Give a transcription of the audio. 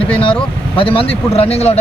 చనిపోయినారు. 10 మంది ఇప్పుడు రన్నింగ్లో.